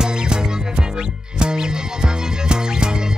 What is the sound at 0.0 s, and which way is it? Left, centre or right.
Music, right.